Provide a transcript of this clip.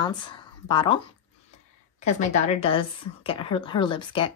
Ounce bottle because my daughter does get her lips get